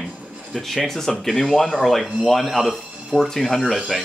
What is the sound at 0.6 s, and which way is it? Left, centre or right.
Speech, centre.